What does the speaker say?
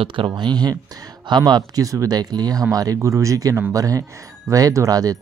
करवाए हैं। हम आपकी सुविधा के लिए हमारे गुरुजी के नंबर हैं वह दोहरा देते।